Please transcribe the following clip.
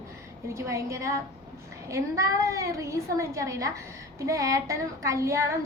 എനിക്ക് ഭയങ്കര എന്താണ് റീസൺ എനിക്കറിയില്ല. പിന്നെ ഏട്ടനും കല്യാണം.